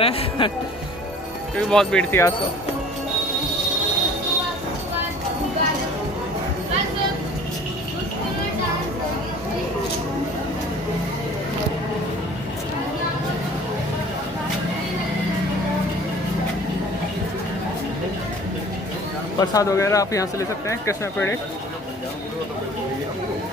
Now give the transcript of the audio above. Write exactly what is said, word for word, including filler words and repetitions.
क्योंकि बहुत भीड़ थी आज तो। प्रसाद वगैरह आप यहाँ से ले सकते हैं, कृष्णा पेड़े।